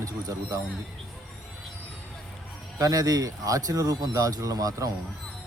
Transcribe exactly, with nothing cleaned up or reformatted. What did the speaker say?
నుంచి కూడా జరుగుతూ ఉంది. కానీ అది ఆచరణ రూపం దాల్చడంలో మాత్రం.